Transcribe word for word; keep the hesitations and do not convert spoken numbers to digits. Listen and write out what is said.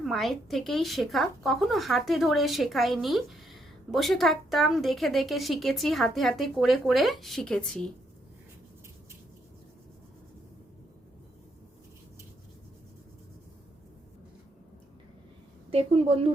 মায়ের থেকেই শেখা, কখনো হাতে ধরে শেখায়নি। বসে থাকতাম, দেখে দেখে শিখেছি, হাতে হাতে করে করে শিখেছি। দেখুন বন্ধু।